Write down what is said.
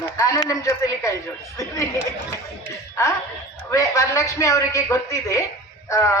ನಾನು ನಿಮ್ಮ ಜೊತೆಲಿ ಕೈ ಜೋಡಿಸ್ತೀನಿ. ವರಲಕ್ಷ್ಮಿ ಅವರಿಗೆ ಗೊತ್ತಿದೆ.